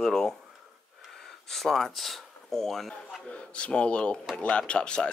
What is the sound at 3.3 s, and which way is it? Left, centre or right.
Speech, left.